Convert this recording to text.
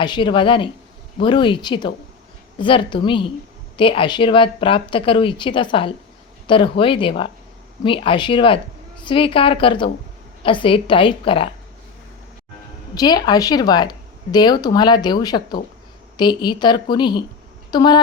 आशीर्वादाने भरू इच्छितो. जर तुम्हीही ते आशीर्वाद प्राप्त करू इच्छित असाल तर होय देवा, मी आशीर्वाद स्वीकार करतो असे टाईप करा. जे आशीर्वाद देव तुम्हाला देऊ शकतो ते इतर कुणीही तुम्हाला.